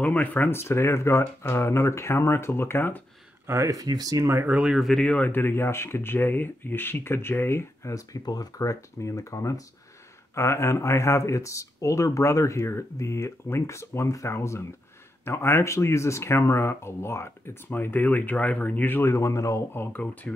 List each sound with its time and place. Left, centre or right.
0.0 s speech: left
3.4 s speech: right
4.5 s speech: centre
4.7 s speech: centre
5.0 s speech: centre
7.9 s speech: left